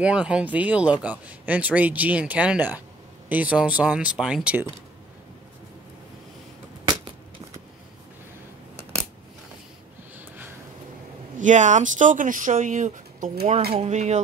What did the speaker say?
Warner Home Video logo, and it's rated G in Canada. It's also on the spine too. Yeah, I'm still going to show you the Warner Home Video.